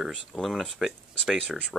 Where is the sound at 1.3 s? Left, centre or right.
Right.